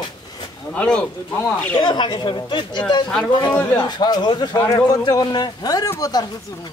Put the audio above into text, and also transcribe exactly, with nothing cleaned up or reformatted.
আরো মামা কে ভাগে সবি তুই ষাঁড় গরু লইবা? হুজুর সরকার করছে কোনে? হ্যাঁ রে বোতার হুজুর।